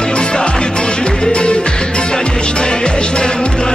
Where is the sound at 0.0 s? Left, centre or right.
Left.